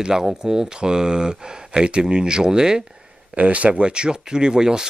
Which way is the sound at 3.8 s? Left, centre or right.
Right.